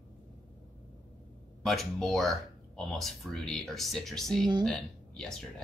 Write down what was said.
Much more almost fruity or citrusy than yesterday.